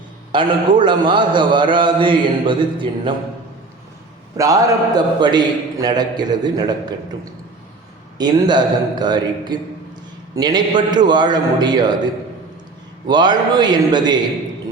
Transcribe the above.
அனுகூலமாக வராது என்பது திண்ணம். பிராரப்தப்படி நடக்கிறது, நடக்கட்டும். இந்த அகங்காரிக்கு நினைப்பற்று வாழ முடியாது. வாழ்வு என்பதே.